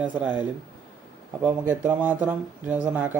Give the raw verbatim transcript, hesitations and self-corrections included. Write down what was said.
ആയാലും. അപ്പോൾ നമുക്ക് എത്രമാത്രം ഡിനോസറിനാക്കാൻ.